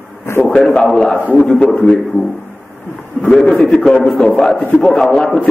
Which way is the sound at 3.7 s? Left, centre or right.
Centre.